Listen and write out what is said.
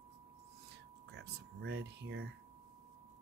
Grab some red here.